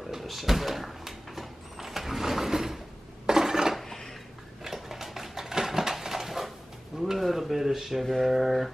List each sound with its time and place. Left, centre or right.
0.2 s door: centre
3.3 s dishes: right
4.6 s a sound: centre
7.2 s speech: centre